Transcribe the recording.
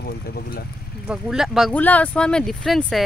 बोलते हैं, बगुला। बगुला, बगुला और स्वान में डिफरेंस है।